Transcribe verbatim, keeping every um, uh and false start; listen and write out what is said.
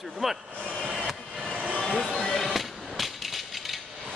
Come on.